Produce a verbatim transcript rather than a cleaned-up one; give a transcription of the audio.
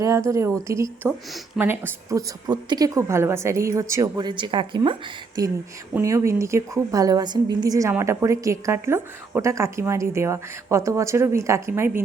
আদরে অতিরিক্ত, মানে প্রত্যেকে খুব ভালোবাসে। আর এই হচ্ছে ওপরের যে কাকিমা, তিনি, উনিও বিন্দিকে খুব ভালোবাসেন। বিন্দি যে জামাটা পরে কেক কাটলো, ওটা কাকিমারই দেওয়া। গত বছরও কাকিমাই।